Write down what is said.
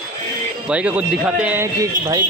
भाई का कुछ दिखाते हैं कि भाई।